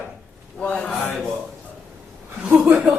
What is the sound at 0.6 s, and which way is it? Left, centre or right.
Speech, centre.